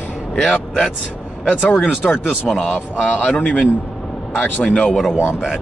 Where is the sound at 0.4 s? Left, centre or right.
Centre.